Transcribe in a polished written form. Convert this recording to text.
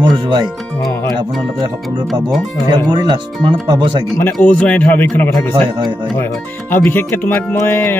মোৰ জোৱাই। আপোনালোকে সকলোৱে পাব, ফেব্ৰুৱাৰী লাষ্ট মানত পাব চাগে। মানে অ' জোঁৱাই ধাৰাবাহিকখনৰ কথা কৈছে? হয়। হয়। আৰু বিশেষকৈ তোমাক মই।